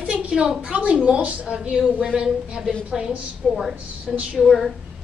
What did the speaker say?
I think, you know, probably most of you women have been playing sports since you were